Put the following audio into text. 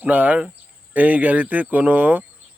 আপনার এই গাড়িতে কোনো